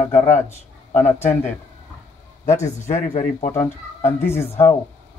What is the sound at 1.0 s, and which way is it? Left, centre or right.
Speech, centre.